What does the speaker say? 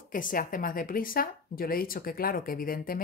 Que se hace más deprisa. Yo le he dicho que claro, que evidentemente.